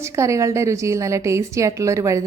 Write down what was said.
കറികളുടെ രുചിയിൽ നല്ല ടേസ്റ്റി ആയിട്ടുള്ള ഒരു.